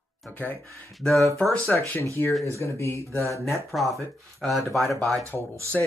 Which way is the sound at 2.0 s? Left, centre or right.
Left.